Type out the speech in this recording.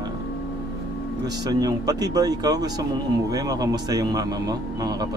Gusto niyong, pati ba ikaw gusto mong umuwi, makamusta yung mama mo, mga kapatid?